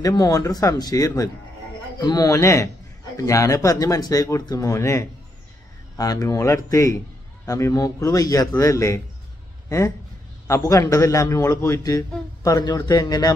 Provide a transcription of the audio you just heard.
എന്റെ മോന്റെ ഒരു സംശയമായിരുന്നു. മോനെ, ഞാനെ പറഞ്ഞ് മനസ്സിലാക്കി കൊടുത്തു. മോനെ, ആമിമോളടുത്തേ ആമിമോക്കള് വയ്യാത്തതല്ലേ? അപ്പൊ കണ്ടതല്ല ആമിമോള് പോയിട്ട് പറഞ്ഞു കൊടുത്ത എങ്ങനെ?